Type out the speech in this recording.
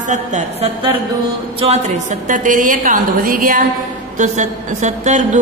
17, 17 દુ 34, 17 તેરી 51, તો વધી ગયા. તો 17 દુ.